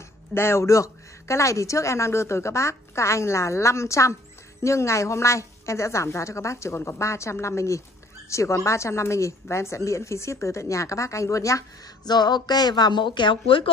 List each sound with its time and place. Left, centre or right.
0.3 s speech: left
12.1 s speech: left